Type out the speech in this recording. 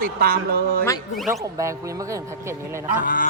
ติดตามเลย ไม่คือเจ้าของแบรนด์กูยังไม่เคยเห็นแพ็กเกจนี้เลยนะคะ